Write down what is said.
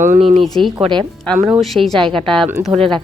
উনি নিজেই করে, আমরাও সেই জায়গাটা ধরে রাখার।